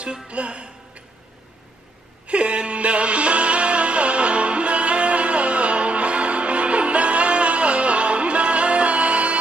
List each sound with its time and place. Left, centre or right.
0.3 s music: right
2.2 s music: right